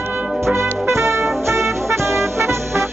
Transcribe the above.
(no speech)